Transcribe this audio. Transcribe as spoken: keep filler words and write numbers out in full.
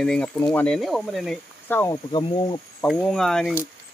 Ini nga punuan ini o man ini sa pagkamunga pamunga ni.